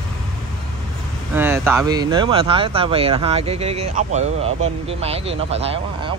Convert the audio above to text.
Tại vì nếu mà thái ta về là hai cái ốc ở bên cái má kia nó phải tháo, ốc.